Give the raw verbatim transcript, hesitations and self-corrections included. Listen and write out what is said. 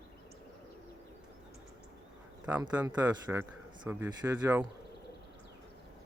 Tamten też jak sobie siedział.